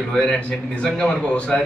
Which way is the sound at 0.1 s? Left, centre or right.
Centre.